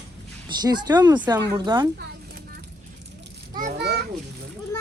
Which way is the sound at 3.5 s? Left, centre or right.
Right.